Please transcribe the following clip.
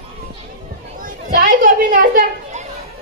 चाय, कॉफी, नाश्ता।